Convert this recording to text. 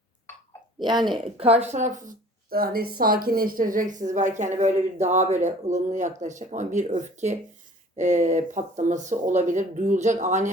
Yani karşı taraf hani sakinleştireceksiniz belki, hani böyle bir daha böyle ılımlı yaklaşacak ama bir öfke patlaması olabilir. Duyulacak ani.